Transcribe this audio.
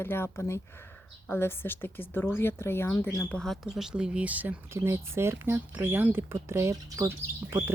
Заляпаний. Але все ж таки здоров'я троянди набагато важливіше. Кінець серпня троянди потребують.